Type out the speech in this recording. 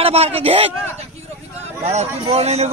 ବାହାର କେ ଘିଚ। ବାଡ଼ା, ତୁଇ ବଲ୍ ନାଇଁ।